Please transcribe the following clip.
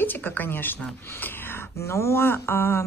Конечно, но